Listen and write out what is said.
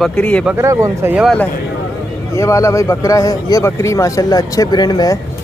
बकरी है, बकरा कौन सा? ये वाला है, ये वाला भाई बकरा है। ये बकरी माशाल्लाह अच्छे प्रिंट में है।